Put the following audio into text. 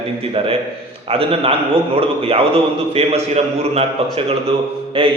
ನಿಂತಿದ್ದಾರೆ, ಅದನ್ನು ನಾನು ಹೋಗಿ ನೋಡಬೇಕು. ಯಾವುದೋ ಒಂದು ಫೇಮಸ್ ಇರೋ 3-4 ಪಕ್ಷಗಳದ್ದು.